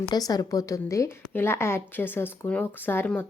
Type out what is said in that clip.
ఉంటే సరిపోతుంది. ఇలా యాడ్ చేసేసుకుని ఒకసారి మొత్తం.